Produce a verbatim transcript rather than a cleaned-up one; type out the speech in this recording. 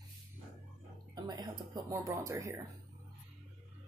I might have to put more bronzer here.